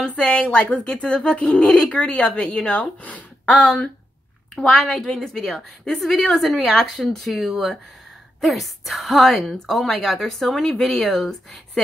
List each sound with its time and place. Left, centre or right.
0.0 s speech: centre
3.5 s a woman's voice: centre